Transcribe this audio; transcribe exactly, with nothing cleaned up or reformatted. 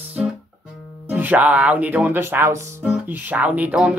Ich schau auch nicht anders aus, ich schau nicht anders.